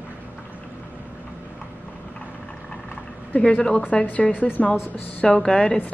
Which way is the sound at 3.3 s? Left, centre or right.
Left.